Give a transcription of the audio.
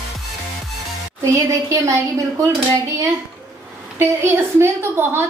तो ये देखिए मैगी बिल्कुल रेडी है। स्मेल तो बहुत